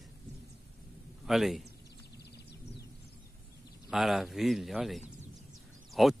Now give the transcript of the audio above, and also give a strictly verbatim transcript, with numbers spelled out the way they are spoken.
Olha aí. Maravilha, olha aí. Olha o